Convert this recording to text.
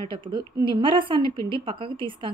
అప్పుడు నిమ్మరసాన్ని పిండి పక్కకు తీస్తాం.